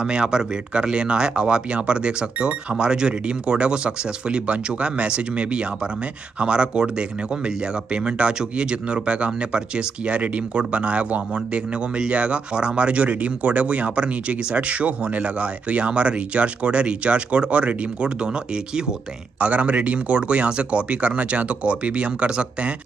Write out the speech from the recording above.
हमें यहाँ पर वेट कर लेना है। अब आप यहाँ पर देख सकते हो हमारा जो रिडीम कोड है वो सक्सेसफुली बन चुका है। मैसेज में भी यहाँ पर हमें हमारा कोड देखने को मिल जाएगा। पेमेंट आ चुकी है, जितने रुपए का हमने परचेस किया है, रिडीम कोड बनाया वो अमाउंट देखने को मिल जाएगा और हमारा जो रिडीम कोड है वो यहाँ पर नीचे की साइड शो होने लगा है। तो यह हमारा रिचार्ज कोड है। रिचार्ज कोड और रिडीम कोड दोनों एक ही होते हैं। अगर हम रिडीम कोड को यहाँ से कॉपी करना चाहें तो कॉपी भी हम कर सकते हैं।